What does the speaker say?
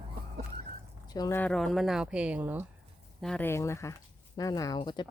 ช่วงหน้าร้อนมะนาวแพงเนาะ หน้าแรงนะคะ หน้าหนาวก็จะ